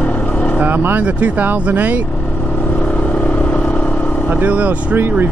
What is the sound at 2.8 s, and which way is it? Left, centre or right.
Vehicle, left.